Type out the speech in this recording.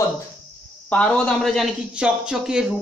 পারদ আমরা জানি কি চকচকে।